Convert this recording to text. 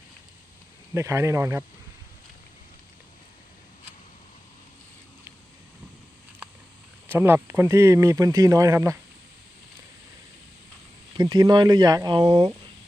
ได้ขายแน่นอนครับ สำหรับคนที่มีพื้นที่น้อยนะครับนะ พื้นที่น้อยหรืออยากเอา